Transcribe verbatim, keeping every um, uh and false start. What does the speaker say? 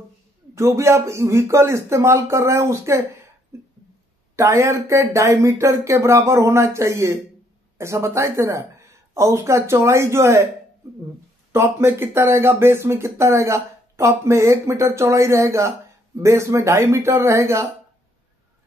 जो भी आप व्हीकल इस्तेमाल कर रहे हैं उसके टायर के डायमीटर के बराबर होना चाहिए, ऐसा बताए थे ना। और उसका चौड़ाई जो है टॉप में कितना रहेगा, बेस में कितना रहेगा। टॉप में एक मीटर चौड़ाई रहेगा, बेस में ढाई मीटर रहेगा।